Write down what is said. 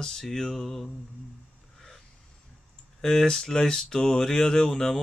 Es la historia de un amor.